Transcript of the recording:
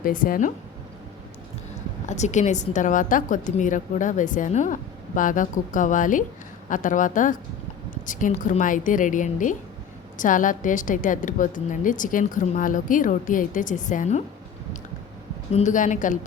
వేసాను. ఆ చికెన్ వేసిన తర్వాత కొత్తిమీర కూడా వేసాను. బాగా కుక్ అవ్వాలి. ఆ తర్వాత చికెన్ కుర్మా అయితే రెడీ అండి. చాలా టేస్ట్ అయితే అదిరిపోతుందండి. చికెన్ కుర్మాలోకి రోటీ అయితే చేశాను. ముందుగానే కలిపి.